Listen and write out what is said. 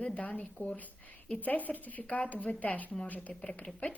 Даний курс. І цей сертифікат ви теж можете прикріпити.